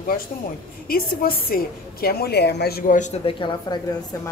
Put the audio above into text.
Gosto muito. E se você, que é mulher, mas gosta daquela fragrância